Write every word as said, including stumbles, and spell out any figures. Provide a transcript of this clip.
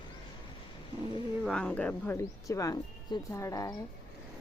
हे वांग, भरीतचे वांग्याचे झाड आहे.